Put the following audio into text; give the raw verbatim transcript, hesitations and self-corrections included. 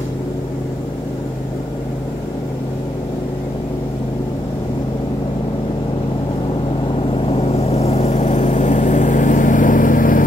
(no speech)